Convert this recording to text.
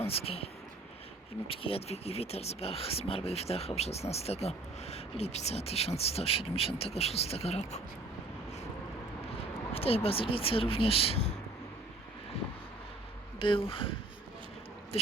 Śląskiej, wnuczki Jadwigi Wittelsbach, zmarłej w Dachau 16 lipca 1176 roku. W tej bazylice również był.